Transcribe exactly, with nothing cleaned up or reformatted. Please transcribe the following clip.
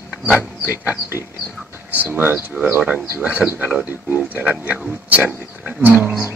Depan B K D gitu. Semua juga orang jualan kalau di pinggir jalan ya hujan gitu aja. Hmm.